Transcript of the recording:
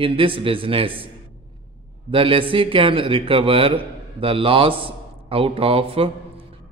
In this business. The lessee can recover the loss out of.